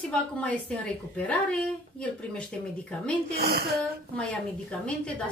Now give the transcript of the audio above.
Acum este în recuperare, el primește medicamente încă, mai ia medicamente, dar